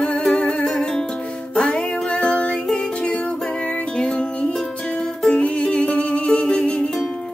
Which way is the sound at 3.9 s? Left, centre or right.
Left.